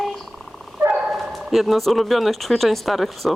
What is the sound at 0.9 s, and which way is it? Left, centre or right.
Bow-wow, centre.